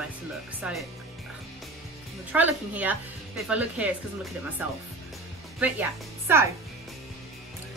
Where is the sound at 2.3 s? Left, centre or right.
Centre.